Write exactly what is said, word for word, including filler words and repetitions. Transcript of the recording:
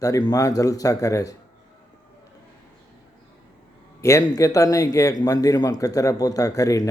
તારી માં જલસા કરે છે. એમ કહેતા નહીં કે એક મંદિરમાં કચરા પોતા કરીને.